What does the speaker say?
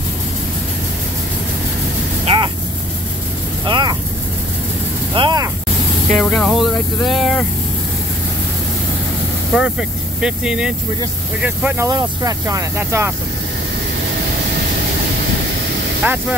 Ah! Ah! Ah! Okay, we're gonna hold it right to there. Perfect. 15 inch. We're just putting a little stretch on it. That's awesome. That's what